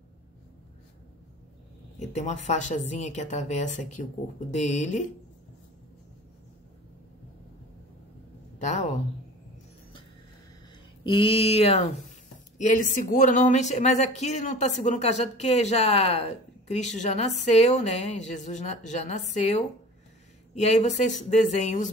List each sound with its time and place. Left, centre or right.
2.0 s speech: left
11.1 s speech: left